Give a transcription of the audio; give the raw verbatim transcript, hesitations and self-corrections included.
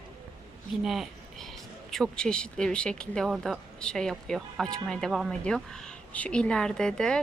Yine çok çeşitli bir şekilde orada şey yapıyor. Açmaya devam ediyor. Şu ileride de.